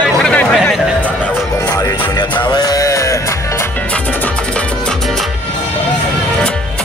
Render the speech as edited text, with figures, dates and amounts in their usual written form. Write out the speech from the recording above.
Me voy con Mario Junior esta vez.